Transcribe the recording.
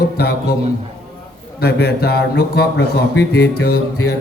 พุทธาคม ได้เมตตานุเคราะห์ประกอบพิธีเจิมเทียน